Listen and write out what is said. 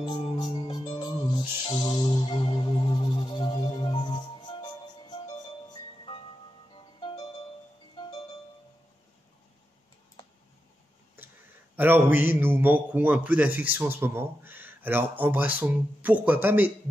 Alors oui, nous manquons un peu d'affection en ce moment. Alors embrassons-nous, pourquoi pas, mais.